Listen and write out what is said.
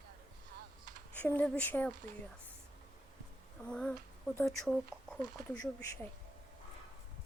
Şimdi bir şey yapacağız. Ama o da çok korkutucu bir şey.